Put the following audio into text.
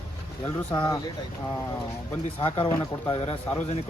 ಎಲ್ಲರೂ ಸಹ ಬಂದು ಸಹಕಾರವನ್ನು ಕೊಡ್ತಾ ಇದ್ದಾರೆ ಸಾರ್ವಜನಿಕರು.